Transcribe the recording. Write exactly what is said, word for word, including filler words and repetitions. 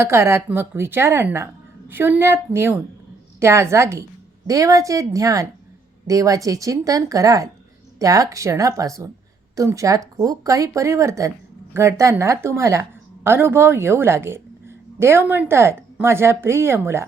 नकारात्मक विचारांना शून्यात नेऊन त्या जागी देवाचे ध्यान, देवाचे चिंतन कराल, त्या क्षणापासून तुमच्यात खूप काही परिवर्तन घडताना तुम्हाला अनुभव येऊ लागेल. देव म्हणतात, माझ्या प्रिय मुला.